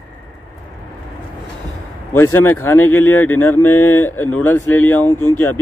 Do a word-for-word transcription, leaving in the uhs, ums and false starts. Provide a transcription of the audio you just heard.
वैसे मैं खाने के लिए डिनर में नूडल्स ले लिया हूँ, क्योंकि अभी।